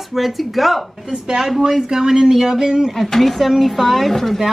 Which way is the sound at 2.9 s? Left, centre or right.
Centre.